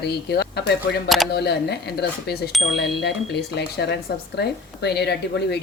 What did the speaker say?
അറിയിക്കുക. അപ്പോൾ എപ്പോഴും പറയുന്ന പോലെ തന്നെ എന്റെ റെസിപ്പീസ് ഇഷ്ടമുള്ള എല്ലാവരും please like, share and subscribe. അപ്പോൾ ഇനി ഒരു അടിപൊളി വീഡിയോ.